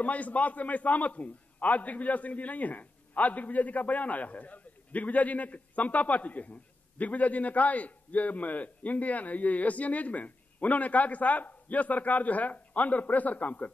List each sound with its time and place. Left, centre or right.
0.0 s a man's voice: left